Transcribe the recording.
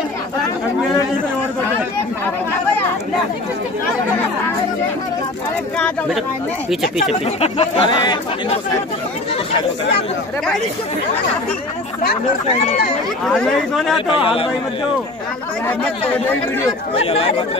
बेटा पीछे पीछे पीछे। अरे इनको। तो हाल भाई मत दो।